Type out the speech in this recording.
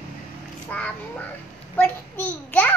Sama bertiga.